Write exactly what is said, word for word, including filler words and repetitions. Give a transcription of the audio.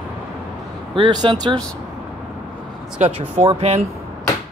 Rear sensors. It's got your four pin.